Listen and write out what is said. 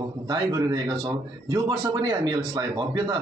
दाई गरिरहेका छौँ। यो वर्ष पनि हामी यसलाई भव्यता।